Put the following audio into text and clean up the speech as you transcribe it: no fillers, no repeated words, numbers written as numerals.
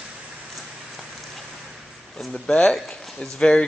In the back is very